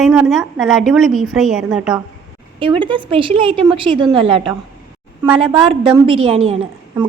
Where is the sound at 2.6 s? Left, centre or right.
Centre.